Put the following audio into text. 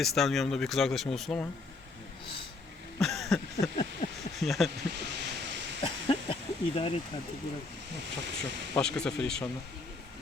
İsterdim yanımda bir kız arkadaşım olsun ama. İdare et artık biraz. Yapacak bir şey yok. Başka sefer inşallah.